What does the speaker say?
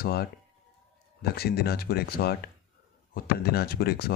108, दक्षिण दिनाजपुर 108, उत्तर दिनाजपुर 108।